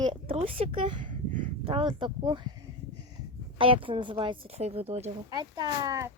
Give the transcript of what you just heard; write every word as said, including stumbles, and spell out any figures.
Трусики та отаку. А як це називається, цей вид одягу? Это.